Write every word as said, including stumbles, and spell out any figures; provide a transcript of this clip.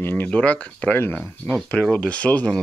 Не дурак, правильно? Ну, природой создано.